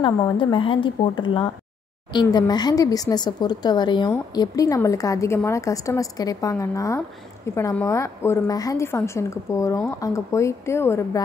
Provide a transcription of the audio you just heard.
நம்ம வந்து மெஹந்தி போட்டுடலாம். இந்த மெஹந்தி பிஸ்னஸை பொறுத்த வரையும் எப்படி நம்மளுக்கு அதிகமான கஸ்டமர்ஸ் கிடைப்பாங்கன்னா, இப்போ நம்ம ஒரு மெஹந்தி ஃபங்க்ஷனுக்கு போகிறோம், அங்கே போயிட்டு ஒரு.